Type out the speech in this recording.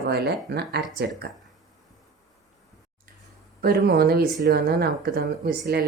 പോലെ ഒന്ന് അരച്ചെടുക്കാം. ഇപ്പോൾ ഒരു 3 വിസിൽ വന്ന് നമുക്കിതൊന്ന് വിസിലെല്ലാം.